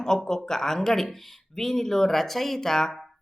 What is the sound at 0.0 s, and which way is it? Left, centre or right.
Speech, centre.